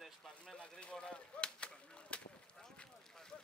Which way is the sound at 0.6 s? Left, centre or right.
Left.